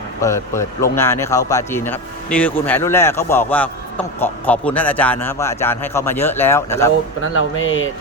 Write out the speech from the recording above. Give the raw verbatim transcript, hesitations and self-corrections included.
เปิดเปิดโรงงานให้เขาปลาจีนนะครับ นี่คือคุณแผนรุ่นแรกเขาบอกว่าต้องขอขอบคุณท่านอาจารย์นะครับ ว่าอาจารย์ให้เขามาเยอะแล้วนะครับ เราตอนนั้นเราไม่